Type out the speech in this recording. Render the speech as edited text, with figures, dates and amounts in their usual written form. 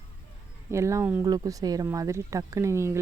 எல்லாம் உங்களுக்கும் செய்கிற மாதிரி டக்குன்னு நீங்களே.